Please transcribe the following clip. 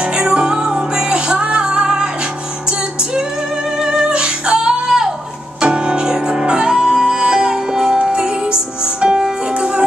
It won't be hard to do. Oh, you could break me to pieces. You could.